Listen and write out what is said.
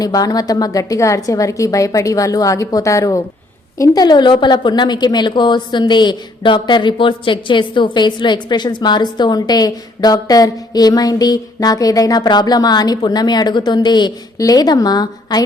భానుమతమ్మ గట్టిగా అరిచే వరకు భయపడి వాళ్ళు ఆగిపోతారు. ఇంతలో లోపల పున్నమికి మెలకువ వస్తుంది. Doctor reports check చేస్తూ ఫేస్లో ఎక్స్ప్రెషన్స్ మారుస్తూ ఉంటే, డాక్టర్ ఏమైంది, నాకేదైనా ప్రాబ్లమా అని పున్నమి అడుగుతుంది. లేదమ్మా,